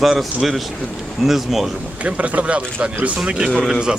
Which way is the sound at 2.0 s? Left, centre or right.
Right.